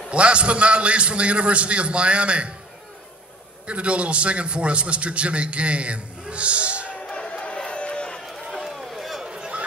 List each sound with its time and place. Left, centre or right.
0.1 s a man's voice: right
3.6 s a man's voice: right
7.0 s crowd: left
8.5 s run: centre
8.7 s a sound: centre
9.2 s a sound: right